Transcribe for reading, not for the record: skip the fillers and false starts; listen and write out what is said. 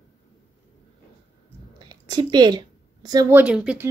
Теперь заводим петлю.